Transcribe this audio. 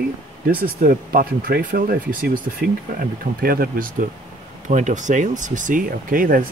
This is the button prefilter, if you see with the finger, and we compare that with the point of sales, we see, okay, that